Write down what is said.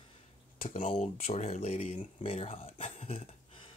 Took an old short-haired lady and made her hot.